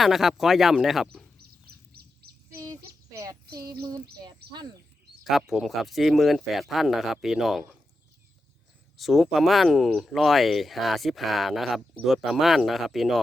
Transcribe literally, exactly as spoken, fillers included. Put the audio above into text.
นะครับ ขอย้ำนะครับ สี่สิบแปดสี่หมื่นแปดพัน ครับผมครับสี่หมื่นแปดพันนะครับ พี่น้อง สูงประมาณร้อยห้าสิบห้านะครับ โดยประมาณนะครับ พี่น้อง